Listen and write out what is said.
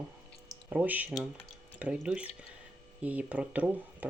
Розчином пройдусь, її протру.